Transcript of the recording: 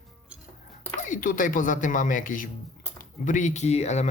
No i tutaj poza tym mamy jakieś briki, elementy.